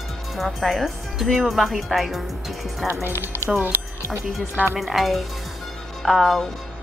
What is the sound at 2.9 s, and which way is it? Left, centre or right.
Speech, right.